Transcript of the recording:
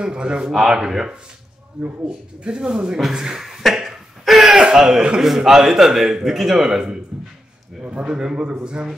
가자고. 아, 그래요? 이거 태진아 선생님. 아, 네. 아, 일단 네, 느낀 점을 말씀드리겠습니다. 네. 다들 멤버들 고생.